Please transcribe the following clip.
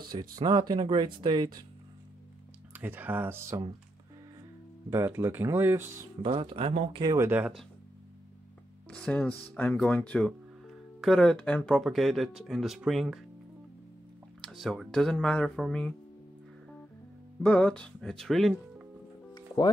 It's not in a great state. It has some bad looking leaves, but I'm okay with that, since I'm going to cut it and propagate it in the spring, so it doesn't matter for me. But it's really quite